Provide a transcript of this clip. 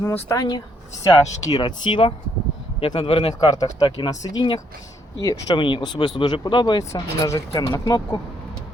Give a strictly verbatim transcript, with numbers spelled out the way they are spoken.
Стані вся шкіра ціла, як на дверних картах, так і на сидіннях. І що мені особисто дуже подобається, нажиттям на кнопку.